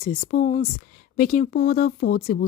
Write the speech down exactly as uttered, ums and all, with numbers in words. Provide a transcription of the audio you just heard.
Teaspoons, baking powder four tablespoons.